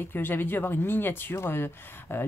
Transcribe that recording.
J'avais dû avoir une miniature.